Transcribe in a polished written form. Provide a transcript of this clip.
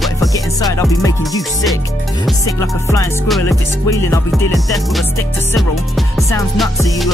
But if I get inside, I'll be making you sick. Sick like a flying squirrel. If it's squealing, I'll be dealing death with a stick to Cyril. Sounds nuts to you.